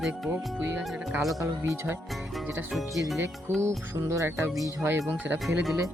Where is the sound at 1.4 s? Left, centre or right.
Right.